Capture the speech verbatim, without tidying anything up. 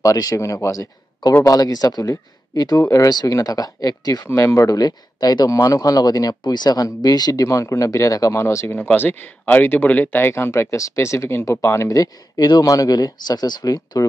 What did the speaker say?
পাৰিছে কিনে কোৱা আছে। খবৰ পালে হিচাপ তুলি এইটো এৰেষ্ট হৈ কিনে থকা এক্টিভ মেম্বাৰ তুলি তাইতো মানুহখন লগত এনে পইচা খান বেছি ডিমাণ্ড কৰি বিৰাই থকা মানুহ আছে কিনে কোৱা আছে। আৰু এইটো পৰিলে তাই খান পৰা একটা স্পেচিফিক ইনপুট পা নিমিতে এইটো মানুহ গ'লে ছাকচেছফুলি ধৰিব।